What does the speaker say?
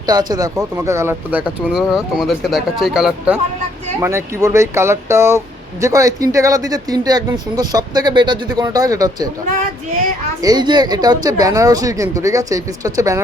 আছে দেখো, তোমাকে কালারটা দেখাচ্ছি বন্ধুরা, তোমাদেরকে দেখাচ্ছি এই কালারটা, মানে কি বলবো, এই কালারটাও যে কোনো এই তিনটে কালার দিয়েছে, তিনটে একদম সুন্দর। সব থেকে বেটার যদি কোনোটা হয় সেটা হচ্ছে এটা। তোমরা যে এই যে এটা হচ্ছে বেনারসির কিন্তু, ঠিক আছে, এই পিসটা হচ্ছে।